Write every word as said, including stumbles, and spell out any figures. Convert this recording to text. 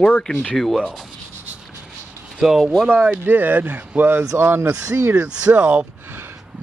Working too well. So what I did was on the seat itself,